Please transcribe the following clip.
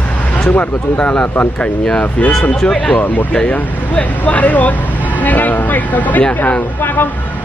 Trước mặt của chúng ta là toàn cảnh phía sân trước của một cái nhà hàng.